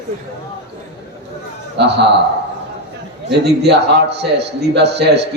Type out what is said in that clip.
আহা, এদিক দিয়ে হার্ট শেষ, লিভার শেষ।